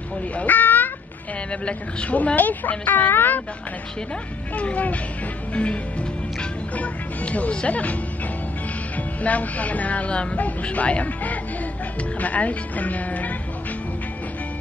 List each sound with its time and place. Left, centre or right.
0.4 s a sound: left
1.5 s speech: left
4.6 s speech: left
6.7 s music: left
8.9 s speech: left